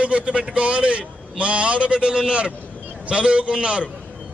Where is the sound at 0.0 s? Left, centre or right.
Right.